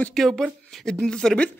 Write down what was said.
उसके ऊपर इतनी तो सर्विस।